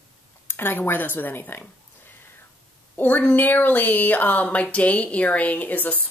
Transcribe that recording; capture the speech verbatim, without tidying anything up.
And I can wear those with anything. Ordinarily, um, my day earring is a